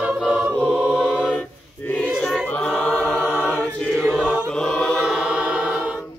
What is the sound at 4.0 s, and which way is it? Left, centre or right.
Chant, centre.